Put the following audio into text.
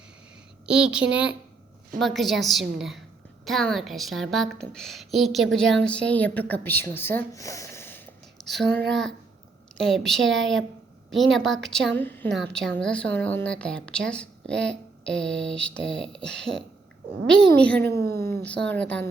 İlkine bakacağız şimdi. Tamam arkadaşlar, baktım. İlk yapacağımız şey yapı kapışması. Sonra bir şeyler yap. Yine bakacağım ne yapacağımıza. Sonra onları da yapacağız. Ve işte bilmiyorum sonradan.